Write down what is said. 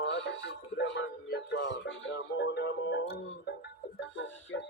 Subrahmanya Swami Namo Namo. Kukke.